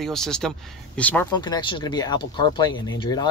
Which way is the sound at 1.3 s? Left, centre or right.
Centre.